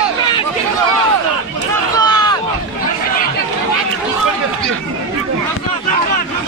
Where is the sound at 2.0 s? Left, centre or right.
Centre.